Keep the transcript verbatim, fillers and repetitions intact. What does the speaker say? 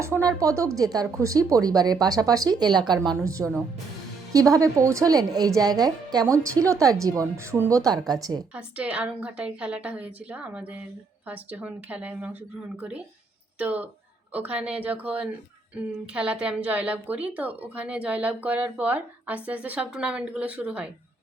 সোনার পদক জেতার খুশি পরিবারের পাশাপাশি এলাকার মানুষজনও। কিভাবে পৌঁছলেন এই জায়গায়, কেমন ছিল তার জীবন, শুনবো তার কাছে। ফার্স্টে আড়ংঘাটায় খেলাটা হয়েছিল আমাদের, ফার্স্ট যখন খেলায় আমি অংশগ্রহণ করি, তো ওখানে যখন খেলাতে আমি জয়লাভ করি, তো ওখানে জয়লাভ করার পর আস্তে আস্তে সব টুর্নামেন্টগুলো শুরু হয়।